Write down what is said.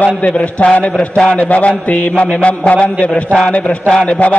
भवन्ति पृष्ठानि पृष्ठानि भवन्ति इममिमं भवन्ति पृष्ठानि पृष्ठानि।